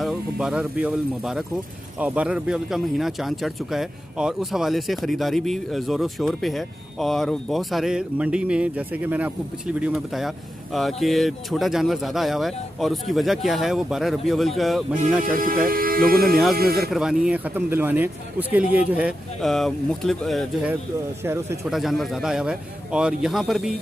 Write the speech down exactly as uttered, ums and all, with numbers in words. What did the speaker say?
बारह रबी अव्वल मुबारक हो। और बारह रबी अव्वल का महीना चांद चढ़ चुका है और उस हवाले से ख़रीदारी भी ज़ोरों शोर पे है। और बहुत सारे मंडी में, जैसे कि मैंने आपको पिछली वीडियो में बताया कि छोटा जानवर ज़्यादा आया हुआ है और उसकी वजह क्या है, वो बारह रबी अव्वल का महीना चढ़ चुका है, लोगों ने न्याज नज़र करवानी है, ख़त्म दिलवाने हैं, उसके लिए जो है मुख्तलिफ जो है शहरों से छोटा जानवर ज़्यादा आया हुआ है। और यहाँ पर भी।